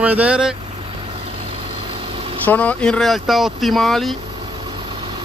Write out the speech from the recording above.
Vedere, sono in realtà ottimali.